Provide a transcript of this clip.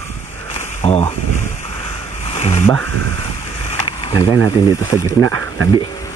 Oh. Diba? Lagay natin dito sa gitna, tabi.